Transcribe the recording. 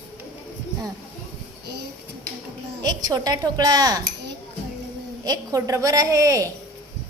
हां. एक छोटा ठोकळा. एक छोटा ठोकळा. एक खोडरबर. एक खोडरबर आहे.